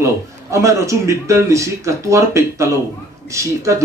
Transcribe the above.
Lo. Amaherawhchu mitdel ni si ka tuar peih ta lo, thih ka.